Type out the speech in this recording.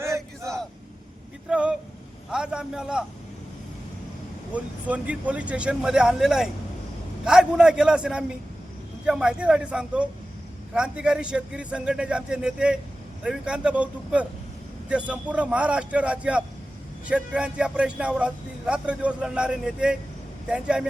मित्र हो, आज आम्हाला सोनगीर पोलीस स्टेशनमध्ये आणलेलं आहे. काय गुन्हा केला असेल आम्ही? तुमच्या माहितीसाठी सांगतो, क्रांतिकारी शेतकरी संघटनेचे आमचे नेते रविकांत भाऊ तुपकर, जे संपूर्ण महाराष्ट्र राज्यात शेतकऱ्यांच्या प्रश्नावर रात्र दिवस लढणारे नेते, त्यांचे आम्ही.